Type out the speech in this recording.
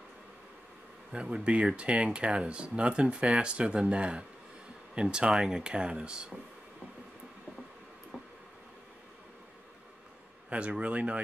That would be your tan caddis. Nothing faster than that in tying a caddis. Has a really nice